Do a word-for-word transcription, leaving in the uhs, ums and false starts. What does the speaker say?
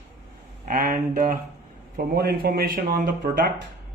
And uh, for more information on the product,